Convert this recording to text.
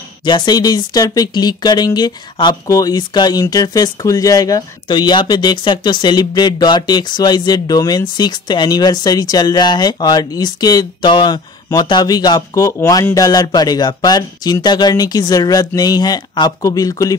जैसे ही रजिस्टर पे क्लिक करेंगे आपको इसका इंटरफेस खुल जाएगा। तो यहाँ पे देख सकते हो celebrate.xyz domain 6th anniversary चल रहा है और इसके तो मुताबिक आपको $1 पड़ेगा। पर चिंता करने की ज़रूरत नहीं है, आपको बिल्कुल ही।